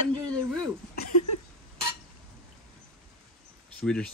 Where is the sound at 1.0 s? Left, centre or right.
Left.